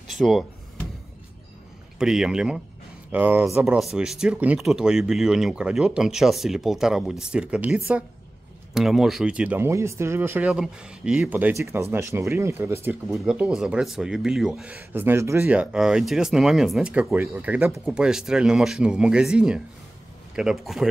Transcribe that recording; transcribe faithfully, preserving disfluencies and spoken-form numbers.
Все приемлемо. Забрасываешь стирку, никто твое белье не украдет, там час или полтора будет стирка длиться. Можешь уйти домой, если ты живешь рядом, и подойти к назначенному времени, когда стирка будет готова, забрать свое белье. Значит, друзья, интересный момент, знаете какой? Когда покупаешь стиральную машину в магазине, когда покупаешь